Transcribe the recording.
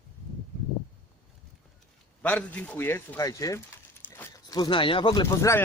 Bardzo dziękuję, słuchajcie, z Poznania. W ogóle pozdrawiam.